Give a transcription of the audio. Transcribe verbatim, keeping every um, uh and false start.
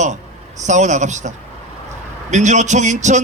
싸워나갑시다. 민주노총 인천.